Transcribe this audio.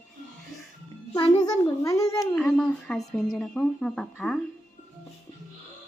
মানুহজন কোন? মানুহজন? আমাৰ হাজবেণ্ডজন আকৌ, আমাৰ পাপা।